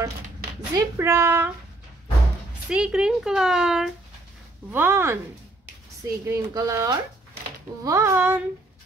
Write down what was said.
Zebra. See green color. 1. See green color. 1.